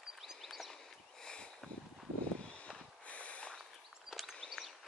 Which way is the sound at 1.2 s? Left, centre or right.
Centre.